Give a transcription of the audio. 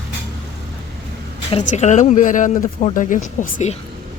ഇറച്ചിക്കടയുടെ മുമ്പിൽ വരെ വന്നിട്ട് ഫോട്ടോയ്ക്ക് പോസ് ചെയ്യാം.